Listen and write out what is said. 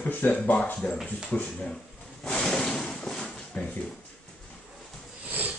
Push that box down. Just push it down. Thank you.